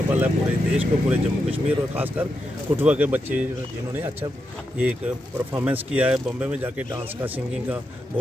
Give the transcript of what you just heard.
है पूरे देश को, पूरे जम्मू कश्मीर और खासकर कठुआ के बच्चे जिन्होंने अच्छा ये एक परफॉर्मेंस किया है बॉम्बे में जाके डांस का, सिंगिंग का।